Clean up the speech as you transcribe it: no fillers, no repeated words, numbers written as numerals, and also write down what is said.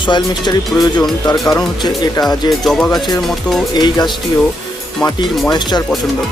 Soil মিক্সচারই প্রয়োজন, তার কারণ হচ্ছে এটা যে জবা গাছের মতো এই গাছটিও মাটির ময়েশ্চার পছন্দ।